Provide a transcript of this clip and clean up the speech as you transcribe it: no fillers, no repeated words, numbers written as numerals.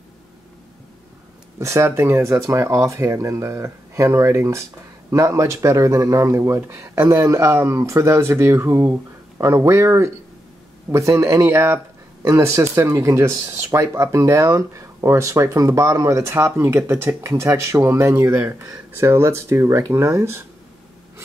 The sad thing is that's my offhand, and the handwriting's not much better than it normally would. And then for those of you who aren't aware, within any app in the system, you can just swipe up and down or swipe from the bottom or the top, and you get the contextual menu there. So let's do recognize.